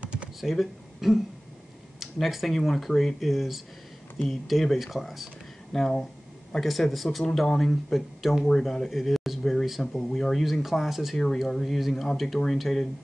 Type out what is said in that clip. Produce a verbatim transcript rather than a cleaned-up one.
Save it. Next thing you want to create is the database class. Now, like I said, this looks a little daunting, but don't worry about it. It is very simple. We are using classes here. We are using object-oriented.